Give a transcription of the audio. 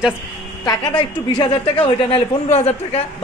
Just টাকাটা একটু 20,000 টাকা, ওইটা নাহলে 15,000 টাকা।